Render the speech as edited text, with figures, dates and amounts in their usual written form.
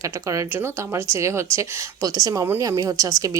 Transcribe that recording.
কেনাকাটা করার জন্য। তো আমার ছেলে হচ্ছে বলতেছে, মামুনি আমি হচ্ছে আজকে।